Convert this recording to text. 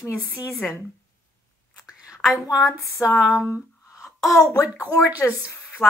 Me a season. I want some, oh, what gorgeous